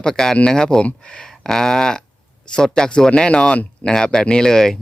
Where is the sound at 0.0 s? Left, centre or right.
Centre.